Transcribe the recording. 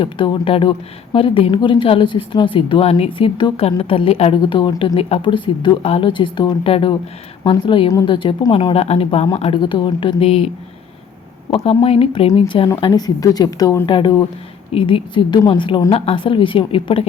చెప్తూ ఉంటాడు. మరి దేని గురించి ఆలోచిస్తున్నావు సిద్ధు అని సిద్ధు కన్న తల్లి అడుగుతూ ఉంటుంది. అప్పుడు సిద్ధు ఆలోచిస్తూ ఉంటాడు. మనసులో ఏముందో చెప్పు మనవడా అని బామ్మ అడుగుతూ ఉంటుంది. ఒక అమ్మాయిని ప్రేమించాను అని సిద్ధు చెప్తూ ఉంటాడు. ఇది సిద్ధు మనసులో ఉన్న అసలు విషయం. ఇప్పటికైనా.